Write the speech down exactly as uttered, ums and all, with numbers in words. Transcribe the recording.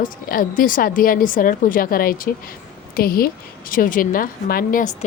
अगदी साधी आणि सरळ पूजा करायची, तेही शिवजींना मान्य असते.